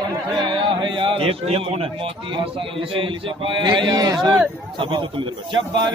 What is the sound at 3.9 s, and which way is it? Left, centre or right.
Speech, right.